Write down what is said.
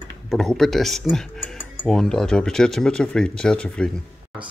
Probe testen. Und also bis jetzt sind wir zufrieden, sehr zufrieden.